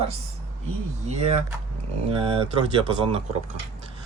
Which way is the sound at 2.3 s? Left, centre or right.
Centre.